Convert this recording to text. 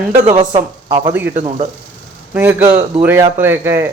2 ദിവസം അവധി കിട്ടുന്നുണ്ട്. നിങ്ങൾക്ക് ദൂരയാത്രയൊക്കെ.